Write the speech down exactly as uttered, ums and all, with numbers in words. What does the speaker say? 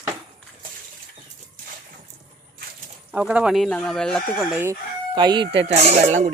അവക്കടെ പണി എന്നാ, വെള്ളത്തിൽ കൊണ്ടുപോയി കൈ ഇട്ടിട്ടാണ് വെള്ളം കുടി.